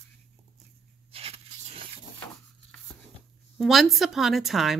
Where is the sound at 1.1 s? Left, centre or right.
Right.